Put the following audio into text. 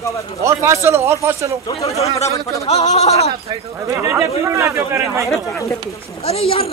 और फास्ट चलो, और फास्ट चलो, चलो चलो चलो, फटाफट फटाफट। अरे यार।